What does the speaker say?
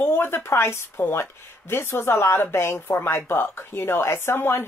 For the price point, this was a lot of bang for my buck. You know, as someone